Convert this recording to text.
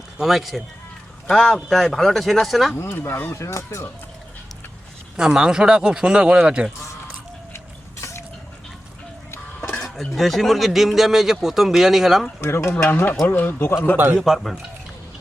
অমায়িক সেন। হ্যাঁ, তাই ভালো একটা সেন আসছে না? দারুণ সেন আসছে গো। না, মাংসটা খুব সুন্দর করে গেছে। দেশি মুরগির ডিম দিয়ে আমি এই যে প্রথম বিরিয়ানি খেলাম। এরকম রান্না করলে দোকানদার দিয়ে পারবেন।